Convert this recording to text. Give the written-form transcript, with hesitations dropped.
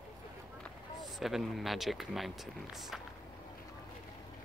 Seven Magic Mountains.